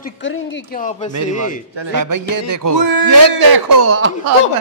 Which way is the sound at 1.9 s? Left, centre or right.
Right.